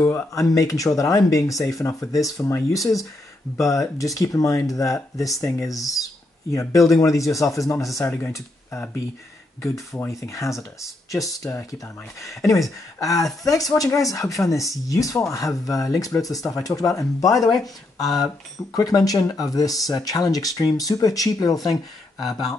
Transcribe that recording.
I'm making sure that I'm being safe enough with this for my uses, but just keep in mind that this thing is, you know, building one of these yourself is not necessarily going to be good for anything hazardous. Just keep that in mind. Anyways, thanks for watching, guys. I hope you found this useful. I have links below to the stuff I talked about. And by the way, quick mention of this Challenge Extreme, super cheap little thing, about